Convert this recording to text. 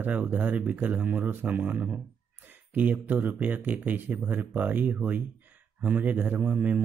उधार बिकल हमरो सामान हो, कि अब तो रुपया के कैसे भरपाई होई। हमरे घरवा में।